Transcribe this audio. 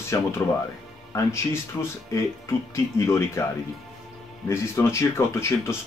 Possiamo trovare Ancistrus e tutti i loricaridi. Ne esistono circa 800